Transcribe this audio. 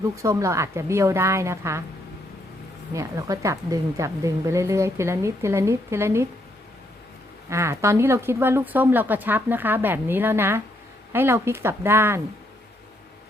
ลูกส้มเราอาจจะเบี้ยวได้นะคะ เนี่ยเราก็จับดึงจับดึงไปเรื่อยๆทีละนิดทีละนิดทีละนิด ตอนนี้เราคิดว่าลูกส้มเรากระชับนะคะ แบบนี้แล้วนะ ให้เราพลิกกลับด้าน